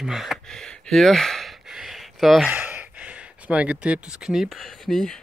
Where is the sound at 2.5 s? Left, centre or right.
Right.